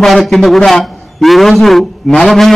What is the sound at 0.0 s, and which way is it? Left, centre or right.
A man's voice, centre.